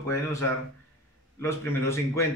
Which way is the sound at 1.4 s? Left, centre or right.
Centre.